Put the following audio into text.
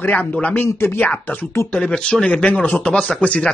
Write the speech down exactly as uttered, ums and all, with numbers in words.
Creando la mente piatta su tutte le persone che vengono sottoposte a questi trattamenti.